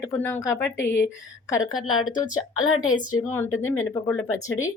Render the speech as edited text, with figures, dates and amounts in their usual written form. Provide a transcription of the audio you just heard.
పెట్టుకున్నాం కాబట్టి కరకరలాడుతూ చాలా టేస్టీగా ఉంటుంది మినపగుళ్ళ పచ్చడి.